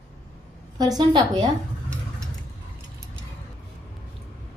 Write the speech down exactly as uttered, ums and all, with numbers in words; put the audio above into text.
फरसाण टाकूया.